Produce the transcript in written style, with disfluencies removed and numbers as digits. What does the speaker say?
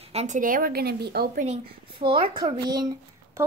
And today we're going to be opening 4 Korean